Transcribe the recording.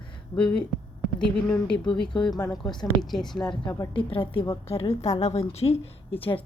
దివి నుండి భువికి మన కోసం విచ్చేసినారు కాబట్టి ప్రతి ఒక్కరూ తల వంచి ఈ చర్చ్.